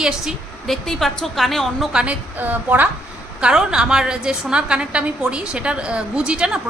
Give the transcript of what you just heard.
এসছি। দেখতেই পাচ্ছ কানে অন্য কানে পড়া, কারণ আমার যে সোনার কানেরটা আমি পরি সেটার গুজিটা না।